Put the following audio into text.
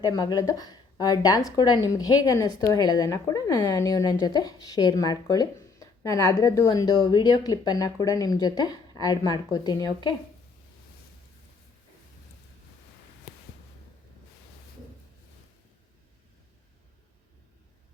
ಮತ್ತು ಮಗಳದ್ದು ಡ್ಯಾನ್ಸ್ ಕೂಡ ನಿಮ್ಗೆ ಹೇಗೆ ಅನ್ನಿಸ್ತು ಹೇಳೋದನ್ನು ಕೂಡ ನೀವು ನನ್ನ ಜೊತೆ ಶೇರ್ ಮಾಡ್ಕೊಳ್ಳಿ. ನಾನು ಅದರದ್ದು ಒಂದು ವಿಡಿಯೋ ಕ್ಲಿಪ್ಪನ್ನು ಕೂಡ ನಿಮ್ಮ ಜೊತೆ ಆ್ಯಡ್ ಮಾಡ್ಕೋತೀನಿ. ಓಕೆ.